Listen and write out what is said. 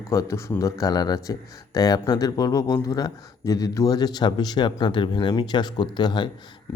কত সুন্দর কালার আছে। তাই আপনাদের বলবো বন্ধুরা, যদি 2026-এ আপনাদের ভেনামি চাষ করতে হয়,